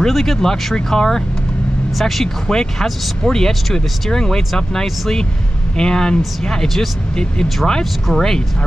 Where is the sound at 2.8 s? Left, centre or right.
Centre.